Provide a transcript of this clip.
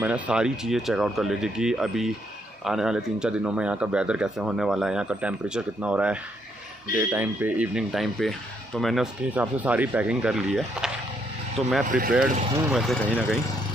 मैंने सारी चीज़ें चेकआउट कर ली थी कि अभी आने वाले 3-4 दिनों में यहाँ का वेदर कैसे होने वाला है, यहाँ का टेम्परेचर कितना हो रहा है डे टाइम पे, इवनिंग टाइम पे। तो मैंने उसके हिसाब से सारी पैकिंग कर ली है, तो मैं प्रिपेयर्ड हूँ वैसे कहीं ना कहीं।